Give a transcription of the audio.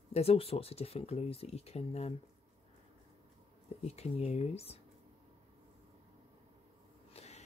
There's all sorts of different glues that you can use.